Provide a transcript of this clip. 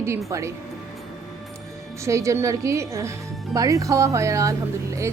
ডিম পাড়ে, সেই জন্য আর কি বাড়ির খাওয়া হয় আর আলহামদুলিল্লাহ। এই।